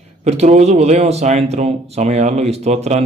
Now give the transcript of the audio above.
ప్రతిరోజు ఉదయం సాయంత్రం సమయాల్లో ఈ స్తోత్రాన్ని.